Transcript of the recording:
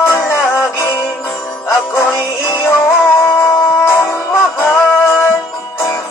Lagi ako'y iyong mahal.